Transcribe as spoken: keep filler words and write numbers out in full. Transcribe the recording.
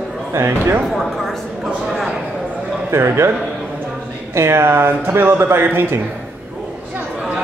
Thank you. Fort Carson, Colorado. Very good. And tell me a little bit about your painting.